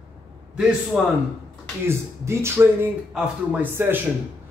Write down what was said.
This one is detraining after my session.